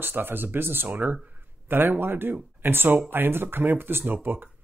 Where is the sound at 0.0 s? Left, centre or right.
Right.